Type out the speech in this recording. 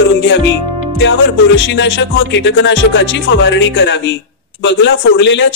करून घ्यावी. त्यावर बुरशीनाशक व कीटकनाशकाची फवारणी करावी. बगला फोडलेल्या.